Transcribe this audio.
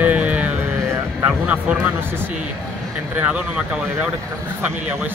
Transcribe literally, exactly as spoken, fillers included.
Eh, d'alguna forma, no sé si entrenador, no m'acabo de veure, però una família ho és.